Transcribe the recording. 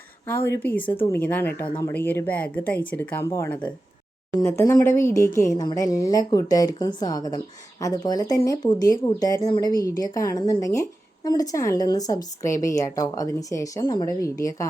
ആ ഒരു പീസ് തുണിന്നാണ് കേട്ടോ നമ്മുടെ ഈ ഒരു ബാഗ് തയ്ച്ചെടുക്കാൻ പോണത്. ഇന്നത്തെ നമ്മുടെ വീഡിയോയ്ക്ക് നമ്മുടെ എല്ലാ കൂട്ടുകാർക്കും സ്വാഗതം. അതുപോലെ തന്നെ പുതിയ കൂട്ടുകാർ നമ്മുടെ വീഡിയോ കാണുന്നുണ്ടെങ്കിൽ നമ്മുടെ ചാനലൊന്ന് സബ്സ്ക്രൈബ് ചെയ്യാം കേട്ടോ. അതിനുശേഷം നമ്മുടെ വീഡിയോ കാണാം.